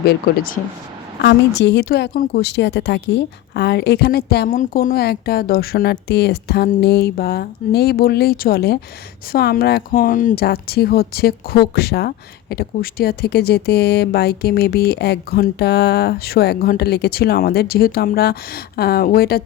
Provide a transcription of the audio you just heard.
বের করেছি। আমি যেহেতু এখন কুষ্টিয়াতে থাকি আর এখানে তেমন কোনো একটা দর্শনার্থী স্থান নেই বা নেই বললেই চলে। সো আমরা এখন যাচ্ছি হচ্ছে খোকসা। এটা কুষ্টিয়া থেকে যেতে বাইকে মেবি 1 ঘন্টা 1.25 ঘন্টা লেগেছিল আমাদের, যেহেতু আমরা ওয়েটা।